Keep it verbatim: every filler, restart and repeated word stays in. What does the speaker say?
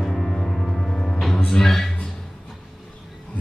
Назад.